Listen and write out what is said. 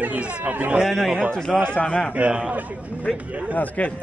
He's helping us. Yeah, no, he helped us last time out. Yeah. That was good.